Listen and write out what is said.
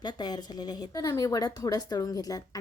तयार झालेल्या आहेत. तर आम्ही वड्या थोड्याच तळून घेतल्यात.